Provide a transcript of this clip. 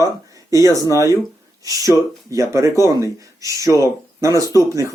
І я знаю, що я переконаний, що на наступних